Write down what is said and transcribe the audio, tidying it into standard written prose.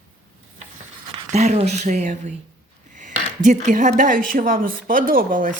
Та рожевий. Дітки, гадаю, що вам сподобалось.